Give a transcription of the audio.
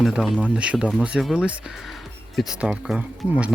Нещодавно з'явились. Підставка, можна.